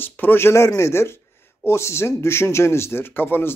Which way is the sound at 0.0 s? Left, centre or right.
Left.